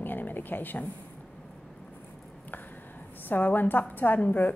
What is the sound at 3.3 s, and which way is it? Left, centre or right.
A woman's voice, left.